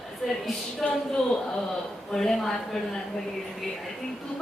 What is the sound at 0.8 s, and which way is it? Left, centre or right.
Speech, centre.